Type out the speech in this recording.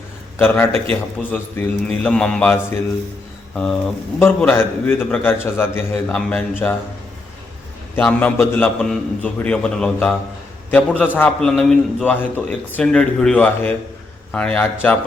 कर्नाटकी हापूस असतील, नीलम आंबा असेल, भरपूर आहेत, विविध प्रकारच्या जाती आहेत आंब्यांच्या. त्या आंब्याबद्दल आपण जो व्हिडिओ बनवला होता, त्यापुढचाच हा आपला नवीन जो आहे तो एक्सटेंडेड व्हिडिओ आहे. आणि आजच्या आपण